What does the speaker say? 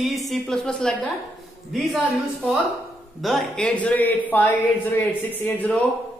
C, C++ like that. These are used for the 8085, 8086, 80.